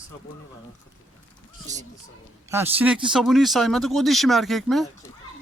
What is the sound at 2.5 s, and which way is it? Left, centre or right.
Speech, centre.